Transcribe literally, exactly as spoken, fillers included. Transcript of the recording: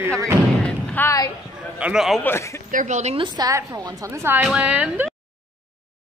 Covering my head. Hi. I know. I They're building the set for Once on This Island.